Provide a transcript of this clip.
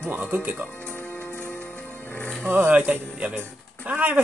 もう開くっけか。ああ、痛い痛い、やべえ。ああ、やべえ。